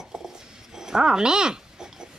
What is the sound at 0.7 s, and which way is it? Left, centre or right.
Dog, centre.